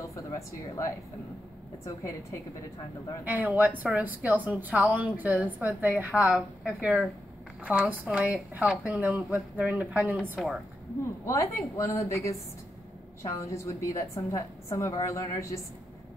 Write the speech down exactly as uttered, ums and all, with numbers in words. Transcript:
For the rest of your life, and it's okay to take a bit of time to learn that. And what sort of skills and challenges would they have if you're constantly helping them with their independence work? Mm-hmm. Well, I think one of the biggest challenges would be that sometimes some of our learners just